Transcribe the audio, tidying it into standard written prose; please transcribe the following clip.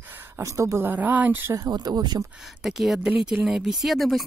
А что было раньше? Вот, в общем, такие длительные беседы мы с